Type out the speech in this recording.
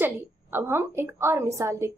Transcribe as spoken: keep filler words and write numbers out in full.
चलिए अब हम एक और मिसाल देखते।